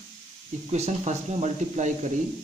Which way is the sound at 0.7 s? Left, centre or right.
Right.